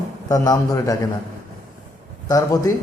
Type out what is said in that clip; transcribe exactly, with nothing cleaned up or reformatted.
তার নাম ধরে ডাকে না, তার প্রতি।